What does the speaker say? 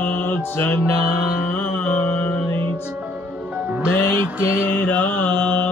Tonight. Make it up.